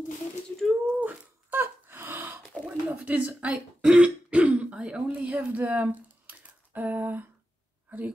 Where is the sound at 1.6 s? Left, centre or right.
Right.